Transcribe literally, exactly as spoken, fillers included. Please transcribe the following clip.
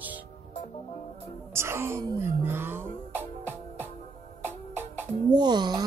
Tell me now. What?